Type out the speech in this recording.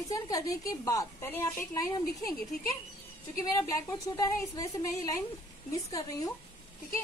करने के बाद पहले यहाँ पे एक लाइन हम लिखेंगे, ठीक है। क्योंकि मेरा ब्लैक बोर्ड छोटा है इस वजह से मैं ये लाइन मिस कर रही हूँ, ठीक है।